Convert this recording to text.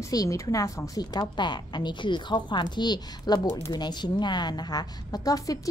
4 มิถุนา2498 อันนี้คือข้อความที่ระบุอยู่ในชิ้นงานนะคะ แล้วก็